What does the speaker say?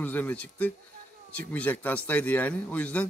Üzerine çıktı. Çıkmayacaktı, hastaydı yani. O yüzden.